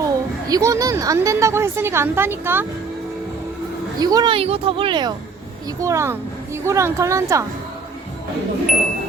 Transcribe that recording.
이거는 안 된다고 했으니까 안 다니까. 이거랑 이거 다 볼래요. 이거랑 이거랑 칼란자.